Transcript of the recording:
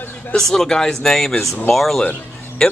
This little guy's name is Marlin.